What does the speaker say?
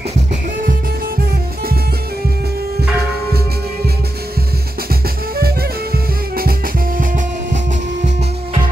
(no speech)